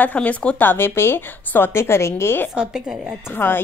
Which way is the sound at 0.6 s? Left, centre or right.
Left.